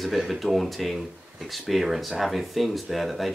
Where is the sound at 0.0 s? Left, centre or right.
Centre.